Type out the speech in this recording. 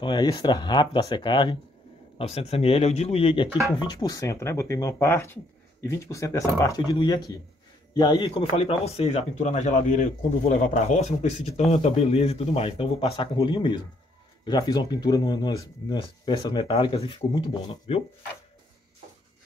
Então é extra rápido a secagem. 900 ml eu diluí aqui com 20%, né? Botei uma parte e 20% dessa parte eu diluí aqui. E aí, como eu falei pra vocês, a pintura na geladeira, como eu vou levar pra roça, não precisa de tanta beleza e tudo mais. Então eu vou passar com rolinho mesmo. Eu já fiz uma pintura numas peças metálicas e ficou muito bom, viu?